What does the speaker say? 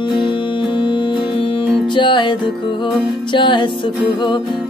चाहे दुख हो चाहे सुख हो।